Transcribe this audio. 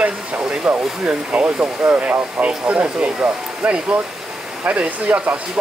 是小我知道，我之前跑外送，跑货车我知道。那你说台北市要找西瓜？